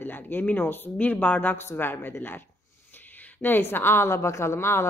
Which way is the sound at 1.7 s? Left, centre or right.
Left.